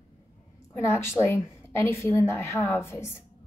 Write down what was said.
When actually any feeling that I have is